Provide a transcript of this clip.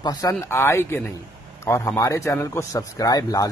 पसंद आई कि नहीं, और हमारे चैनल को सब्सक्राइब लाजमी।